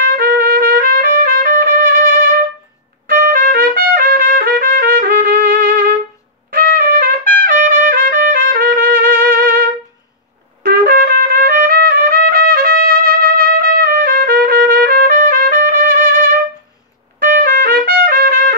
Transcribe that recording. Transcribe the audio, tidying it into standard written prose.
(no speech)